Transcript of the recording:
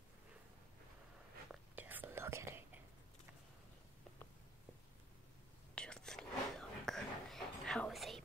Just look at it. Just look how they.